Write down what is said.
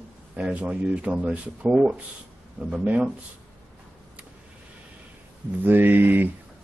as I used on the supports and the mounts. The